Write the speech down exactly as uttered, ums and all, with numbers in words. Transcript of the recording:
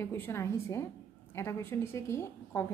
Question আহিছে। এটা question দিছে কি?